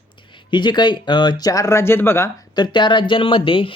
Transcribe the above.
ही जे काही चार राज्य आहेत बघा, तर त्या राज्यांमध्ये.